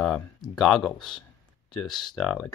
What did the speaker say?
goggles, just like